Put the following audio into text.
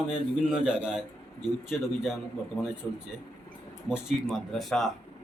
বিভিন্ন জায়গায় যে উচ্ছেদ অভিযান বর্তমানে চলছে, মসজিদ, মাদ্রাসা।